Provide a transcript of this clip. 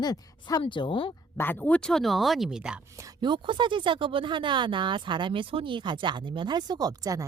3종 15,000원입니다. 요 코사지 작업은 하나하나 사람의 손이 가지 않으면 할 수가 없잖아요.